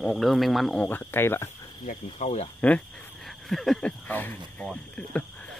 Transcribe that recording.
ออกเด้อ แมงมันออกอะ ไกลละ อยากกินข้าวอย่า ฮะ ข้าวหัวก้อน